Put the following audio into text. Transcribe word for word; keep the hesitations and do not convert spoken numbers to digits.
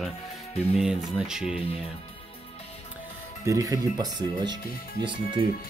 Имеет значение. Переходи по ссылочке, если ты.